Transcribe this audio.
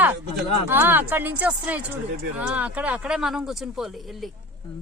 అక్కడి నుంచి వస్తున్నాయి చూడు. అక్కడే మనం కూర్చుని పోలి వెళ్ళి.